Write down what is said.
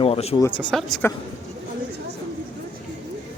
Ліворуч вулиця Сербська.